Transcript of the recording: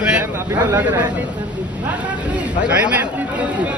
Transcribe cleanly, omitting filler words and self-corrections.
अभी तो लग रहा है।